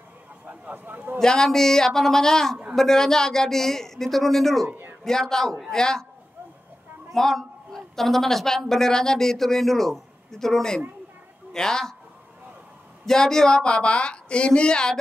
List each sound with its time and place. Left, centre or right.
0.5 s speech: right
1.2 s a woman's voice: centre
4.6 s a sound: right
5.0 s a woman's voice: centre
7.2 s a man's voice: centre
13.0 s a woman's voice: centre